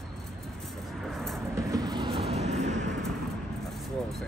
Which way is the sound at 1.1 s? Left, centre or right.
Centre.